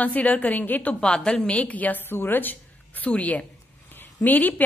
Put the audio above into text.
Consider करेंगे तो बादल, मेघ या सूरज, सूर्य। मेरी।